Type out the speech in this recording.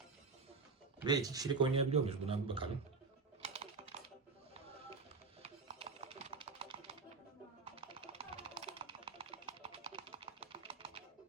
Ve iki kişilik oynayabiliyor muyuz? Buna bir bakalım.